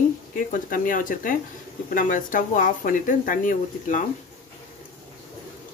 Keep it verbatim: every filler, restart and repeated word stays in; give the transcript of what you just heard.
கொஞ்சம் கம்மியாக வச்சுருக்கேன். இப்போ நம்ம ஸ்டவ் ஆஃப் பண்ணிவிட்டு தண்ணியை ஊற்றிக்கலாம்.